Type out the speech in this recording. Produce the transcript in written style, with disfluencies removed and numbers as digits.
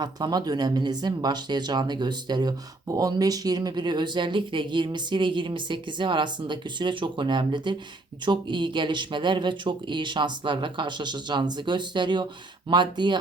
Rahatlama döneminizin başlayacağını gösteriyor. Bu 15-21'i özellikle 20'si ile 28'i arasındaki süre çok önemlidir. Çok iyi gelişmeler ve çok iyi şanslarla karşılaşacağınızı gösteriyor. Maddi